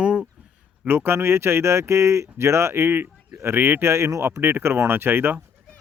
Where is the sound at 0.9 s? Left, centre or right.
Right.